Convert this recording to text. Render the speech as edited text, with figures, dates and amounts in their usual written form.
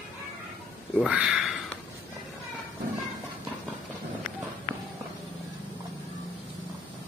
Wah.